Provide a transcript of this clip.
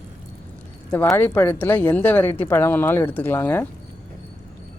இந்த வாழைப்பழத்தில் எந்த வெரைட்டி பழம் வேணாலும் எடுத்துக்கலாங்க.